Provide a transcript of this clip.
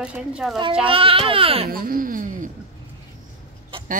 Xin cho nó cha.